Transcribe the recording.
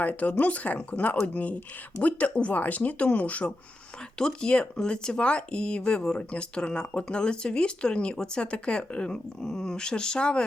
Одну схемку на одній. Будьте уважні, тому що тут є лицьова і виворотня сторона. От на лицьовій стороні оце таке шершаве.